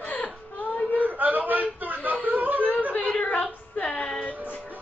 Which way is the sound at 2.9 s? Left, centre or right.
Left.